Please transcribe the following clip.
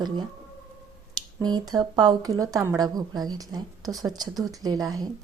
करूया. मी इथं पाव किलो तांबडा भोपळा घेतला आहे, तो स्वच्छ धुतलेला आहे.